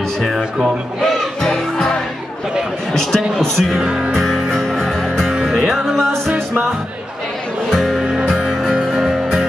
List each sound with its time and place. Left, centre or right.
0.2 s speech: centre
1.0 s music: centre
2.9 s a man's voice: centre
3.8 s music: centre
4.1 s music: centre
7.7 s music: centre